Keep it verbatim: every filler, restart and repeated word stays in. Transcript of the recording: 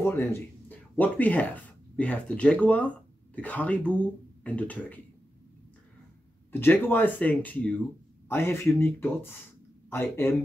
Overall energy. What we have, we have the jaguar, the caribou, and the turkey. The jaguar is saying to you, I have unique dots. I am